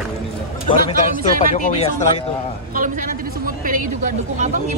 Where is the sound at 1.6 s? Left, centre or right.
Left.